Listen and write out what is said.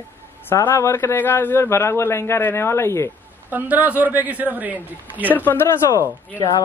सारा वर्क रहेगा व्यूअर, भरा हुआ लहंगा रहने वाला ये। 1500 रुपए की सिर्फ रेंज, ये लो, सिर्फ 1500, क्या।